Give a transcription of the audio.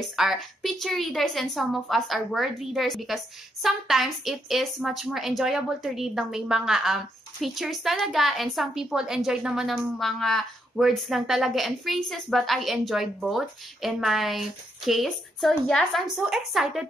Are picture readers and some of us are word readers because sometimes it is much more enjoyable to read ng may mga pictures talaga, and some people enjoyed naman ng mga words lang talaga and phrases, but I enjoyed both in my case. So yes, I'm so excited.